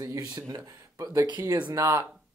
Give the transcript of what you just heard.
You should know, but the key is not